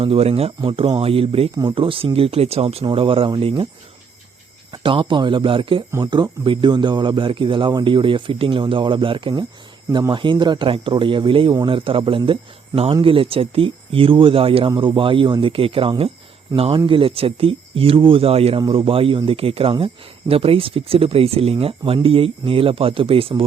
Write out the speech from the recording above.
வந்து வருங்க. மற்றும் ஆயில் பிரேக் மற்றும் சிங்கிள் கிளச் ஆப்ஷனோட வர்ற வண்டிங்க. டாப் அவைலபிளாக இருக்குது மற்றும் பெட்டு வந்து அவைலபிளாக இருக்குது. இதெல்லாம் வண்டியுடைய ஃபிட்டிங்கில் வந்து அவைலபிளாக இருக்குங்க. இந்த மஹேந்திரா டிராக்டருடைய விலை ஓனர் தரப்புலேருந்து 4,20,000 ரூபாய் வந்து கேட்குறாங்க. 4,20,000 ரூபாய் வந்து கேட்குறாங்க. இந்த price fixed price இல்லைங்க. வண்டியை நேரில் பார்த்து பேசும்போது.